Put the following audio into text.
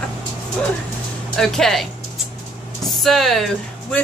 Okay, so with